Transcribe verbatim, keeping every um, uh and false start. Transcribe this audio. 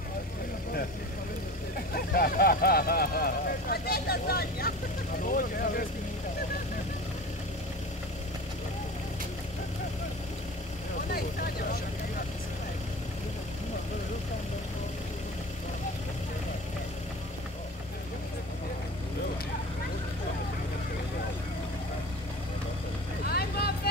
A gdje ta zadnja? Ona je Sanja. Ajmo.